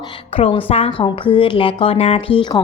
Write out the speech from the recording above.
โครงสร้างของพืชและก็หน้าที่ของ